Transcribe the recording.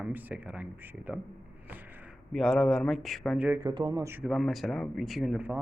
Üşenmişsek herhangi bir şeyden bir ara vermek bence kötü olmaz. Çünkü ben mesela 2 gündür falan.